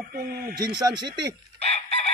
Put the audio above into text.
Pong GenSan City.